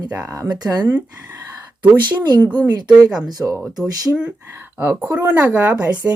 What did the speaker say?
아무튼 도심 인구 밀도의 감소, 도심 코로나가.